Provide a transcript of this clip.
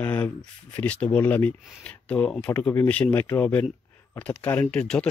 Fridge তো বললামই। তো photocopy machine, micro oven, অর্থাৎ কারেন্টের যত